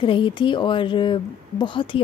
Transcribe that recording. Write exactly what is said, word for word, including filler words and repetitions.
रही थी और बहुत ही।